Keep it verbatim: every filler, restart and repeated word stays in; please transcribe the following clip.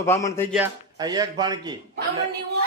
બ્રાહ્મણ થઈ ગયા. આ એક ભાણકી.